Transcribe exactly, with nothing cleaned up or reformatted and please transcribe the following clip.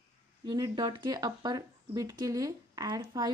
Unit dot के अपर bit के लिए ऐड फाइव।